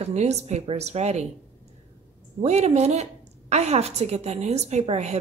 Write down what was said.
Of newspapers ready. Wait a minute, I have to get that newspaper I hid.